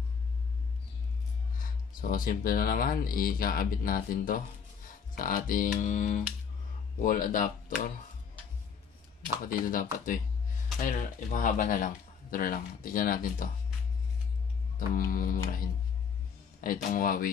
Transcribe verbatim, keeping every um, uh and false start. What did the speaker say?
So, simple na naman, ikakabit natin to sa ating wall adapter. Dapat dito dapat to eh. Ay, ibang haba na lang. Ito na lang. Tignan natin to. Ito mumurahin. Ay, itong Huawei.